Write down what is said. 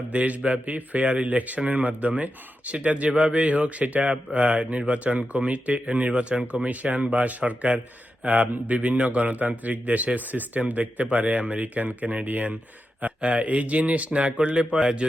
দেশব্যাপী ফেয়ার ইলেকশনের মাধ্যমে, সেটা যেভাবেই হোক, সেটা নির্বাচন কমিটি, নির্বাচন কমিশন বা সরকার বিভিন্ন গণতান্ত্রিক দেশের সিস্টেম দেখতে পারে, আমেরিকান, কানাডিয়ান। এই জিনিস না করলে।